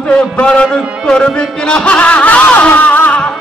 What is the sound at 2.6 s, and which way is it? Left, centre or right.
Music, left.